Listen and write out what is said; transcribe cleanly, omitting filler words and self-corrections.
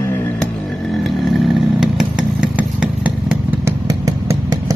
(no speech)